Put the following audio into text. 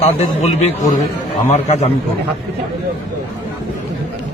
তাদের বলবে, করবে, আমার কাজ আমি করব।